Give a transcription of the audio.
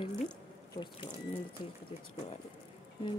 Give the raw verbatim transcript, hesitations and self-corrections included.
నీళ్ళు పోసుకోవాలి, నీళ్ళు చిలక తెచ్చుకోవాలి.